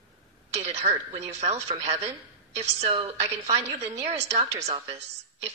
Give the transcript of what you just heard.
Did it hurt when you fell from heaven? If so, I can find you the nearest doctor's office. If